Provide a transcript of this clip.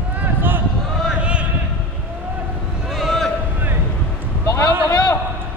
動了，動了。